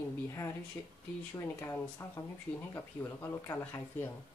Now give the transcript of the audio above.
B5 ที่ช่วยในการสร้างความชุ่มชื้นให้กับผิว แล้วก็ลดการระคายเคือง